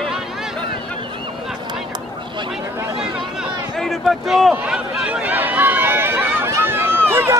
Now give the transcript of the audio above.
Aiden, back door!